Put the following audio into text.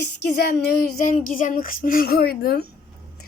Gizemli, o yüzden gizemli kısmına koydum.